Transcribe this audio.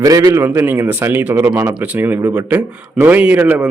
விரைவில் வந்து நீங்கள் இந்த சளி தொடர்பான பிரச்சனைகள் விடுபட்டு நுரையீரலை.